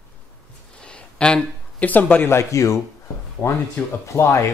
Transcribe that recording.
And if somebody like you wanted to apply